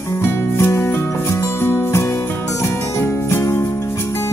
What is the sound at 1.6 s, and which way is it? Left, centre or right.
Music, left.